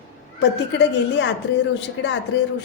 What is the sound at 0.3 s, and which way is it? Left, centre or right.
A woman's voice, left.